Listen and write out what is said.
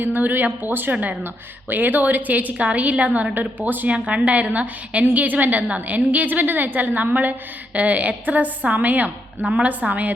ഇന്നൊരു ഞാൻ പോസ്റ്റ് കണ്ടായിരുന്നു. ഏതോ ഒരു ചേച്ചിക്ക് അറിയില്ല എന്ന് പറഞ്ഞിട്ടൊരു പോസ്റ്റ് ഞാൻ കണ്ടായിരുന്നു. എൻഗേജ്മെൻറ്റ് എന്താണ്? എൻഗേജ്മെൻറ്റ് എന്ന് വെച്ചാൽ നമ്മൾ എത്ര സമയം നമ്മളെ സമയം.